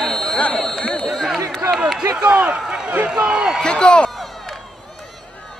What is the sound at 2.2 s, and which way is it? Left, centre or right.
Speech, right.